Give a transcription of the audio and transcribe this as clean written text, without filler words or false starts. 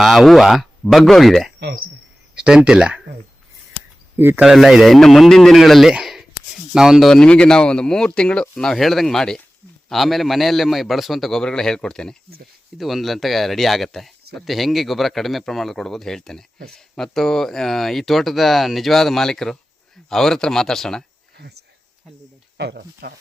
ಆ ಹೂವು ಬಗ್ಗೋಗಿದೆ, ಸ್ಟ್ರೆಂತ್ ಇಲ್ಲ, ಈ ಥರ ಎಲ್ಲ ಇದೆ. ಇನ್ನು ಮುಂದಿನ ದಿನಗಳಲ್ಲಿ ನಿಮಗೆ ನಾವು ಒಂದು 3 ತಿಂಗಳು ನಾವು ಹೇಳ್ದಂಗೆ ಮಾಡಿ, ಆಮೇಲೆ ಮನೆಯಲ್ಲೇ ಬಳಸುವಂಥ ಗೊಬ್ಬರಗಳು ಹೇಳ್ಕೊಡ್ತೇನೆ. ಇದು ಒಂದು ಲಂತ ರೆಡಿ ಆಗುತ್ತೆ. ಮತ್ತು ಹೆಂಗೆ ಗೊಬ್ಬರ ಕಡಿಮೆ ಪ್ರಮಾಣದಲ್ಲಿ ಕೊಡ್ಬೋದು ಹೇಳ್ತೇನೆ. ಮತ್ತು ಈ ತೋಟದ ನಿಜವಾದ ಮಾಲೀಕರು ಅವ್ರ ಹತ್ರ ಮಾತಾಡ್ಸೋಣ.